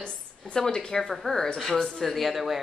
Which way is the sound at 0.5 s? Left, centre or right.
Centre.